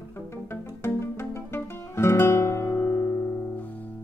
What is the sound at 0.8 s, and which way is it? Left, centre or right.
Guitar, left.